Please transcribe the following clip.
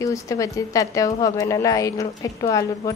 বুঝতে পারছি, তাতেও হবে না, না একটু আলুর।